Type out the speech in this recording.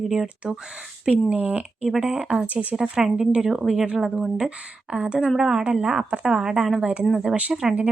Video എടുത്തു. പിന്നെ ഇവിടെ ചേച്ചിയുടെ ഫ്രണ്ടിന്റെ ഒരു വീടുള്ളത് കൊണ്ട്, അത് നമ്മുടെ വാർഡല്ല, അപ്പുറത്തെ വാർഡാണ് വരുന്നത്. പക്ഷേ ഫ്രണ്ടിന്റെ.